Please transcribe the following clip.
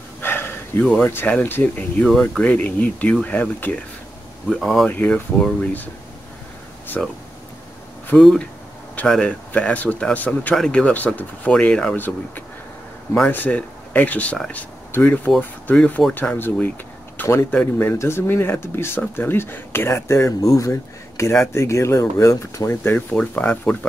You are talented and you are great and you do have a gift. We're all here for a reason. So, food, try to fast without something. Try to give up something for 48 hours a week. Mindset, exercise, 3 to 4 times a week, 20, 30 minutes. Doesn't mean it have to be something. At least get out there and moving. Get out there, get a little rhythm for 20, 30, 45, 45.